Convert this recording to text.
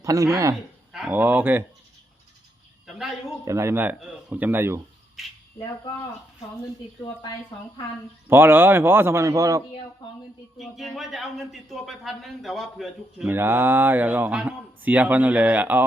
1,000ใช่ไหม ครับ โอเค จำได้อยู่ จำได้จำได้ เออ ผมจำได้อยู่ แล้วก็ขอเงินติดตัวไป2,000 พอเหรอไม่พอ2,000ไม่พอหรอก เดียวขอเงินติดตัวไป จริงๆว่าจะเอาเงินติดตัวไป1,000แต่ว่าเผื่อฉุกเฉิน ไม่ได้เราต้องเสียพันนั่นแหละเอา